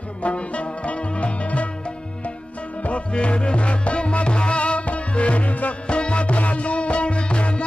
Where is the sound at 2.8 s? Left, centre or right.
Left.